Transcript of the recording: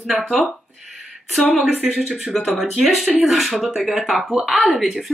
Na to, co mogę z tych rzeczy przygotować. Jeszcze nie doszło do tego etapu, ale wiecie,